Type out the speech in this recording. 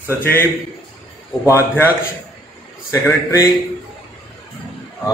सचिव, उपाध्यक्ष, सेक्रेटरी।